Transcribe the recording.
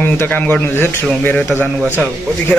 उता काम गर्नुहुँदैछ, ठुलो मम्मीहरू यता जानुभएको छ। कतिखेर।